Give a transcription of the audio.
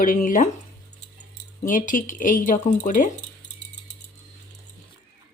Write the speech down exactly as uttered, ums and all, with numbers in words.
করে নিলাম, নিয়ে ঠিক এই রকম করে।